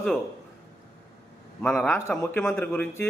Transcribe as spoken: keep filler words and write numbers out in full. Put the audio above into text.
మన రాష్ట్ర ముఖ్యమంత్రి గురించి.